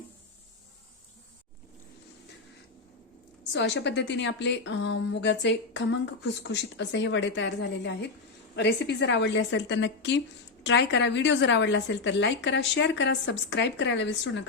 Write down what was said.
So अशा पद्धतीने आपले मुगाचे खमंग खुसखुशीत असे हे वडे तयार झालेले आहेत. रेसिपी जर आवडली असेल तर नक्की ट्राय करा. व्हिडिओ जर आवडला असेल तर लाईक करा, शेअर करा, सबस्क्राईब करायला विसरू नका.